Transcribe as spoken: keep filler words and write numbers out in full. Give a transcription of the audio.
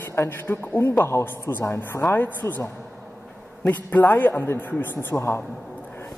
Ein Stück unbehaust zu sein, frei zu sein, nicht Blei an den Füßen zu haben.